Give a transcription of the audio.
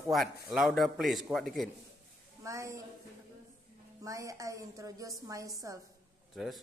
Kuat, louder please, kuat dikit. May I introduce myself? Terus?